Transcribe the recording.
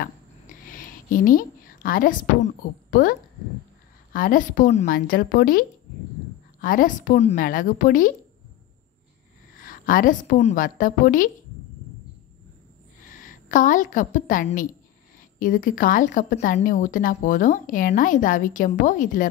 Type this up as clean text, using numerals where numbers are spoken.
இனி அரை ஸ்பூன் உப்பு, அரை ஸ்பூன் மஞ்சள் பொடி, அரை ஸ்பூன் மிளகு பொடி, அரை ஸ்பூன் வத்தப்பொடி, கால் கப்பு தண்ணி. இதுக்கு கால் கப்பு தண்ணி ஊற்றினா போதும். ஏன்னா இது அவிக்கும்போது இதில்.